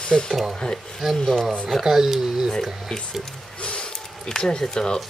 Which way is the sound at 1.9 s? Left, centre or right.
Centre.